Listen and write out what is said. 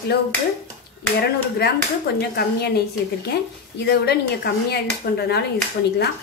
கிலோவுக்கு 200 கிராமுக்கு கொஞ்சம் கம்மியாக நெய் சேர்த்துருக்கேன். இதை விட நீங்கள் கம்மியாக யூஸ் பண்ணுறதுனாலும் யூஸ் பண்ணிக்கலாம்.